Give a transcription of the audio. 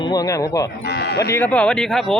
งัวงามของพ่อหวัดดีครับพ่อหวัดดีครับผม